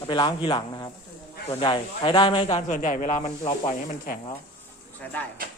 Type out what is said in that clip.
เอาไปล้างทีหลังนะครับ ส่วนใหญ่ใช้ได้ไหมอาจารย์ส่วนใหญ่เวลามันเราปล่อยให้มันแข็งแล้ว ใช้ได้ครับ